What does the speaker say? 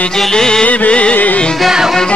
قليبي.